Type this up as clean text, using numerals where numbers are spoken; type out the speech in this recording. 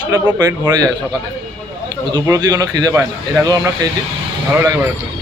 পুরো পেট ভরে যায় সকালে, ও দুপুর অবধি কোনো খিদে পায় না। এর আগেও আমরা খেয়েছি, ভালো লাগে বার্গারটা।